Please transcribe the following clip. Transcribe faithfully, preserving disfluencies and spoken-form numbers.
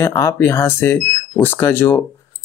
आप यहाँ से उसका जो।